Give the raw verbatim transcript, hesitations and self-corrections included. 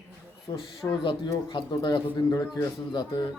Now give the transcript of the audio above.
শস্য জাতীয় খাদ্যটা এতদিন ধরে খেয়েছেন যাতে।